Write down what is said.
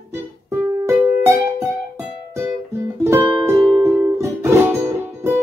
(no speech)